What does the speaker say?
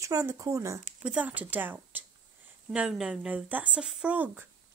Round the corner, without a doubt. No, no, no, that's a frog.